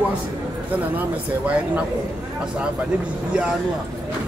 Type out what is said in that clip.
Ase sɛ Nana Amɛsɛ wayɛ de nakɔ asa aba ne biribiara no a.